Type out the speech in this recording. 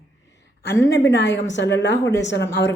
அண்ணல் நபி நாயகம் ஸல்லல்லாஹு அலைஹி வஸல்லம் அவர்கள்.